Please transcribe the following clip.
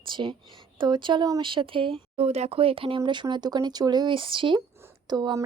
তো চলো আমার সাথে। তো দেখো এখানে আমরা সোনার দোকানে চলেও এসেছি। তো আমরা।